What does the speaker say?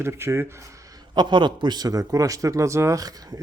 Ki, aparat bu hissədə quraşdırılacaq.